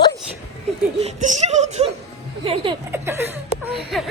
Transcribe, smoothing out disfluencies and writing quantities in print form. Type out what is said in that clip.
Ay, düşüyordum.